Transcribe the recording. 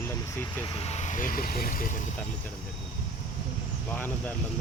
Seize చేసి Velpur police స్టేషన్కి తరలించడం జరిగింది. వాహనదారులందరూ.